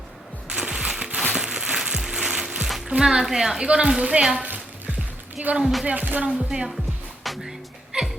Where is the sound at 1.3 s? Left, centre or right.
Centre.